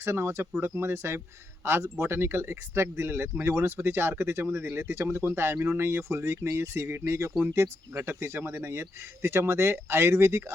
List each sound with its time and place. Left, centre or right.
0.0 s speech: right